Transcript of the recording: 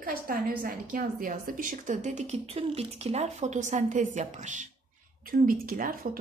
Birkaç tane özellik yazdı yazdı. Bir şıkta dedi ki tüm bitkiler fotosentez yapar. Tüm bitkiler